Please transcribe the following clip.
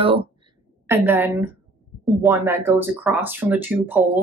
And then one that goes across from the two poles.